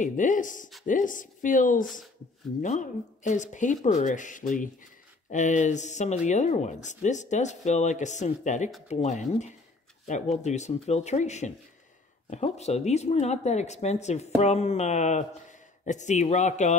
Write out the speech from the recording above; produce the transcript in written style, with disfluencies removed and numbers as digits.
This feels not as paperishly as some of the other ones. This does feel like a synthetic blend that will do some filtration. I hope so. These were not that expensive from, let's see, Rock